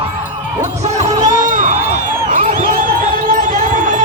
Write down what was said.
ఉత్సాహంగా ఆహ్లాదకరంగా.